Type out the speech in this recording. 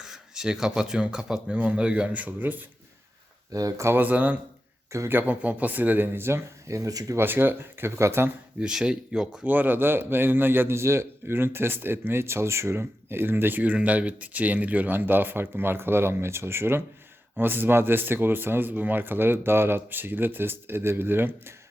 Şey kapatıyor mu kapatmıyor mu onları görmüş oluruz. Kavaza'nın köpük yapma pompasıyla deneyeceğim. Elimde çünkü başka köpük atan bir şey yok. Bu arada ben elimden geldiğince ürün test etmeye çalışıyorum. Elimdeki ürünler bittikçe yeniliyorum. Hani daha farklı markalar almaya çalışıyorum. Ama siz bana destek olursanız bu markaları daha rahat bir şekilde test edebilirim.